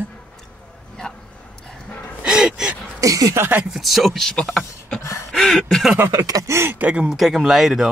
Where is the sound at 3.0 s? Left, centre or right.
Right.